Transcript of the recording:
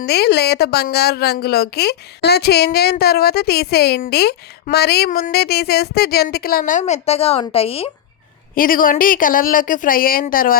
లేత బంగారు రంగులోకి. అలా చేంజ్ అయిన తర్వాత తీసేయండి. మరీ ముందే తీసేస్తే జంతికలు అనేవి మెత్తగా ఉంటాయి. ఇదిగోండి, ఈ కలర్లోకి ఫ్రై అయిన తర్వాత.